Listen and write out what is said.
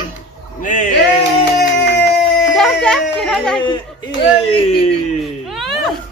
นี่ เดี๋ยว เดี๋ยว กินอะไร